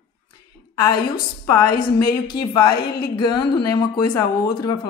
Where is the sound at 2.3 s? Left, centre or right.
Centre.